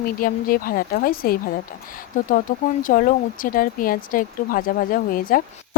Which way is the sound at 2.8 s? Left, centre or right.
Left.